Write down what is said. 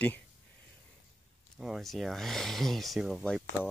Otherwise, yeah, you see the light fell.